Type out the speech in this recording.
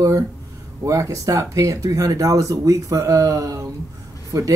Where I can stop paying $300 a week for.